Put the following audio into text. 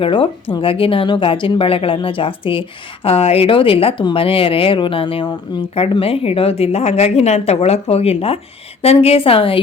ಹಾಗಾಗಿ ನಾನು ಗಾಜಿನ ಬಳೆಗಳನ್ನು ಜಾಸ್ತಿ ಇಡೋದಿಲ್ಲ, ತುಂಬಾ ರೇರು, ನಾನು ಕಡಿಮೆ ಇಡೋದಿಲ್ಲ. ಹಾಗಾಗಿ ನಾನು ತಗೊಳಕ್ಕೆ ಹೋಗಿಲ್ಲ. ನನಗೆ.